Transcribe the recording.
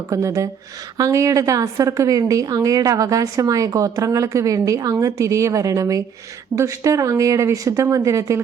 ക്കുന്നത്. അങ്ങയുടെ ദാസർക്ക് വേണ്ടി, അങ്ങയുടെ അവകാശമായ ഗോത്രങ്ങൾക്ക് വേണ്ടി അങ്ങ് തിരികെ വരണമേ. ദുഷ്ടർ അങ്ങയുടെ വിശുദ്ധ മന്ദിരത്തിൽ